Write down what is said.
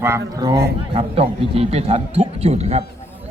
ความพร้อมครับต้องพิถีพิถันทุกจุดครับ